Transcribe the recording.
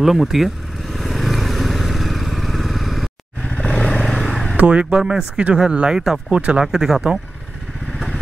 Problem होती है। तो एक बार मैं इसकी जो है लाइट आपको चला के दिखाता हूँ।